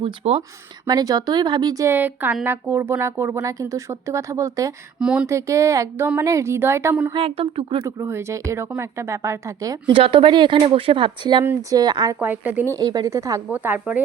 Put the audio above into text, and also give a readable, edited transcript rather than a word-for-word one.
বুঝবো। মানে যতই ভাবি যে কান্না করব না করব না, কিন্তু সত্যি কথা বলতে মন থেকে একদম মানে হৃদয়টা মনে হয় একদম টুকরো টুকরো হয়ে যায়, এরকম একটা ব্যাপার থাকে। যতবারই এখানে বসে ভাবছিলাম যে আর কয়েকটা দিনই এই বাড়িতে থাকবো, তারপরে।